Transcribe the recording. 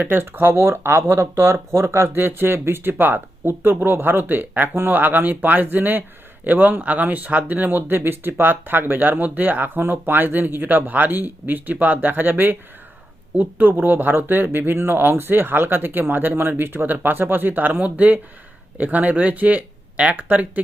Latest খবর, আবহাওয়া দপ্তর ফোরকাস্ট দিয়েছে বৃষ্টিপাত উত্তর পূর্ব ভারতে এখনও আগামী 5 দিনে এবং আগামী 7 দিনের মধ্যে বৃষ্টিপাত থাকবে, যার মধ্যে এখনও 5 দিন কিছুটা ভারী বৃষ্টিপাত দেখা যাবে উত্তর পূর্ব ভারতের বিভিন্ন অংশে। হালকা থেকে মাঝারি মানের বৃষ্টিপাতের পাশাপাশি তার মধ্যে এখানে রয়েছে 1 তারিখ থেকে।